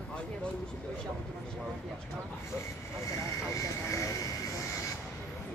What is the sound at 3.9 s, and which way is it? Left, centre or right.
Vehicle, left.